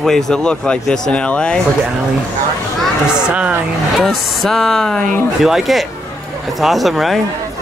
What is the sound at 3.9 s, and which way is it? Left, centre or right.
Speech, centre.